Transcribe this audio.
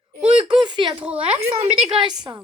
Uygun fiyat olarak Somebody Guys.